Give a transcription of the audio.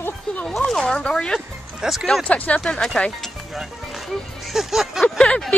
A little long-armed, are you? That's good. Don't touch nothing? Okay. Right.